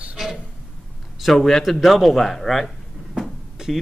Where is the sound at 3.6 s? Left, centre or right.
Centre.